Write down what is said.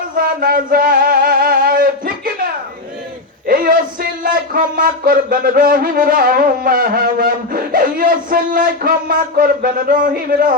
জানা যায়, ঠিক না? এই ওসিলায় ক্ষমা করবেন রহিম রহমান, এই ওসিলায় ক্ষমা করবেন রহিম।